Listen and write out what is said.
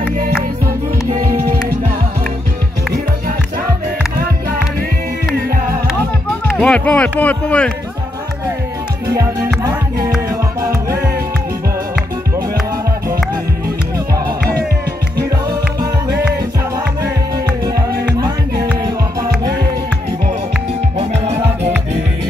Poďme, poďme, poďme, poďme.